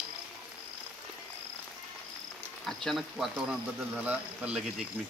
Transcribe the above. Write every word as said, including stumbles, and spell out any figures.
अचानक वातावरणात बदल झाला तर लगेच एकमेक.